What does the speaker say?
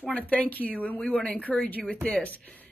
Want to thank you, and we want to encourage you with this.